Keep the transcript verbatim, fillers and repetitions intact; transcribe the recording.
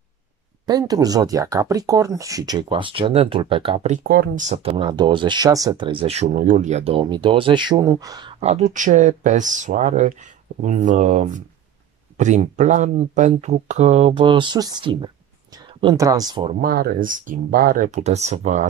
Pentru zodia Capricorn și cei cu ascendentul pe Capricorn, săptămâna douăzeci și șase treizeci și unu iulie două mii douăzeci și unu aduce pe soare în prim plan pentru că vă susține. În transformare, în schimbare, puteți să vă